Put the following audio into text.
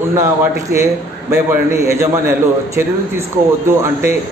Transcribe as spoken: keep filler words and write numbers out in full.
ఉన్న వాటికి భయపడని యాజమాన్యాలు చర్యలు తీసుకోవద్దు అంటే.